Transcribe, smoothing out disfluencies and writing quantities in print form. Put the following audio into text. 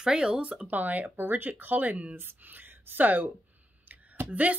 Trails by Bridget Collins. So this